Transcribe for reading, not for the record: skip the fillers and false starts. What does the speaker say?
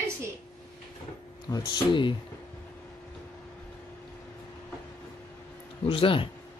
Is he? Let's see. Who's that?